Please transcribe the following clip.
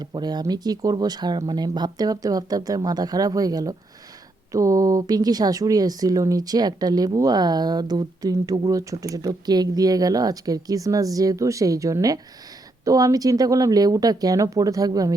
তারপরে আমি কি করব মানে ভাবতে ভাবতে ভাবতে ভাবতে মাথা খারাপ হয়ে গেল। তো পিঙ্কি শাশুড়ি এসেছিলো নিচে, একটা লেবু আর 2-3 টুকরো ছোটো ছোটো কেক দিয়ে গেল, আজকের ক্রিসমাস যেহেতু সেই জন্যে। তো আমি চিন্তা করলাম লেবুটা কেন পড়ে থাকবে, আমি।